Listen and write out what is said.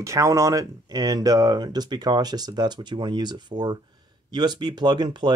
Count on it, and just be cautious if that's what you want to use it for. USB plug and play.